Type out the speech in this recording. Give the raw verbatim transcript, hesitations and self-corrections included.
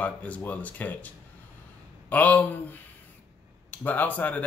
As well as catch. Um, but outside of that,